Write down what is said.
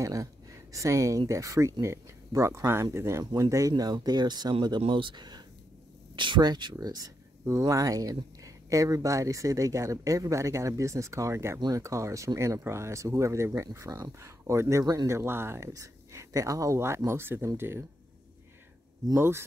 Saying that Freaknik brought crime to them when they know they are some of the most treacherous, lying. Everybody said everybody got a business card and got rental cars from Enterprise or whoever they're renting from, or they're renting their lives. They all lie, most of them do. Most